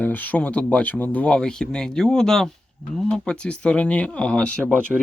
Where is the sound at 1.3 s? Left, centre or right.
Centre.